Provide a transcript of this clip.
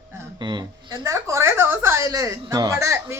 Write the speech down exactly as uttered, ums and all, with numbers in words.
ഉം. എന്തായാലും കൊറേ ദിവസമായില്ലേ നമ്മുടെ.